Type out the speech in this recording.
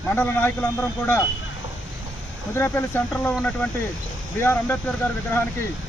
మండల నాయకులందరం కూడా ముదినేపల్లి సెంటర్లో ఉన్నటువంటి బిఆర్ అంబేద్కర్ గారి విగ్రహానికి